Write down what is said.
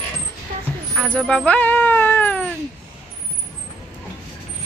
Ajo baba.